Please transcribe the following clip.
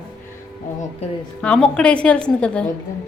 ఆ మొక్క తీసుకు. ఆ మొక్కడు వేసేయాల్సింది కదా. వద్దంట.